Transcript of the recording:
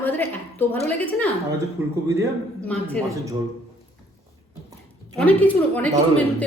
ভাজাটা এত ভালো লেগেছে না, আর হচ্ছে ফুলকপি দিয়ে মাছের ঝোল, অনেক কিছু মেনুতে।